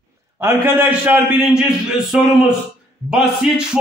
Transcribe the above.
Arkadaşlar birinci sorumuz basit.